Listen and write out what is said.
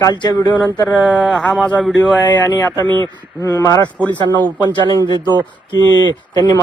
कालच्या व्हिडिओ नंतर हा माझा व्हिडिओ आहे आणि आता मी महाराष्ट्र पोलिसांना ओपन चॅलेंज देतो की त्यांनी.